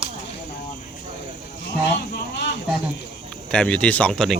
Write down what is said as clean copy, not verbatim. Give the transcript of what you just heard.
2-1 แต้มอยู่ที่2-1